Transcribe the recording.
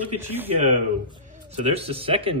Look at you go. So there's the second